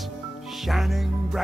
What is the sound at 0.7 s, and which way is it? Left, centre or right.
Music, centre.